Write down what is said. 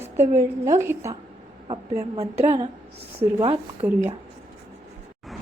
जास्त वेळ न घेता आपल्या मंत्रांना सुरुवात करूया.